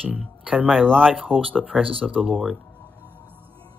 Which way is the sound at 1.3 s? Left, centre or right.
Right.